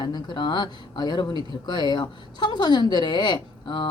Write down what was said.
않는 그런 여러분이 될 거예요. 청소년들의